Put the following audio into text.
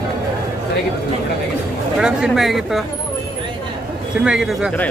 Madam, cinema ಹೇಗಿತ್ತು? Cinema ಹೇಗಿತ್ತು sir?